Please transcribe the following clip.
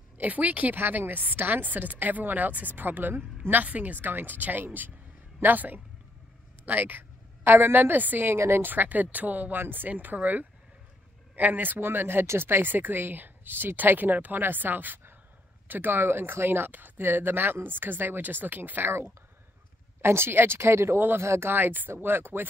If we keep having this stance that it's everyone else's problem, nothing is going to change. Nothing. Like, I remember seeing an Intrepid tour once in Peru, and this woman had just basically, she'd taken it upon herself to go and clean up the mountains because they were just looking feral. And she educated all of her guides that work with